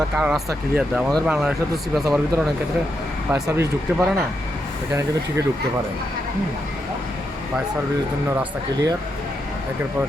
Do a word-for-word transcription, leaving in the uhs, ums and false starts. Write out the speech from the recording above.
কার রাস্তা ক্লিয়ার দেয়। আমাদের বাংলাদেশে তো সিপা চাপার ভিতরে অনেক ক্ষেত্রে ফায়ার সার্ভিস ঢুকতে পারে না, এখানে কিন্তু ঠিকই ঢুকতে পারে। হুম ফায়ার সার্ভিসের জন্য রাস্তা ক্লিয়ার, একের পর।